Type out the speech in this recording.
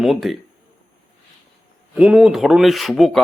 মধ্যে কোনো ধরনের শুভ কাজ।